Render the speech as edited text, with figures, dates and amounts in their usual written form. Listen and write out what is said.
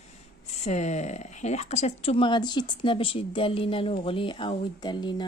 في حقاش الثوب ما غاديش يتثنى باش يدار لينا l'ourlet او يدار لينا.